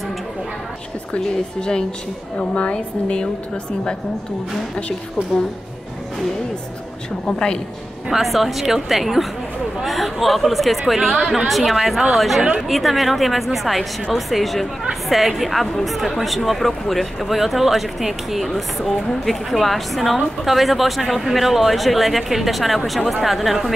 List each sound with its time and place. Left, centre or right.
1.6 s a woman's voice: centre
2.3 s a woman's voice: left
7.2 s a woman's voice: left
8.1 s a woman's voice: centre